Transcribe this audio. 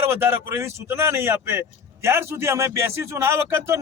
વધારો કરો એવી સૂચના નહીં આપે ત્યાર સુધી અમે બેસીશું. આ વખત તો.